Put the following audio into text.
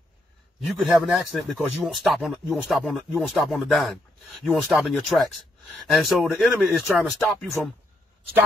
You could have an accident because you won't stop on the dime. You won't stop in your tracks. And so the enemy is trying to stop you from